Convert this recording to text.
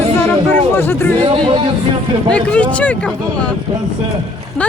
Зараз переможе другий бій. Як відчуйка була. В конце.